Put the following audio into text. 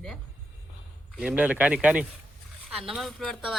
ఏం లేదు కానీ కానీ. అన్నం ఎప్పుడు పెడతావా?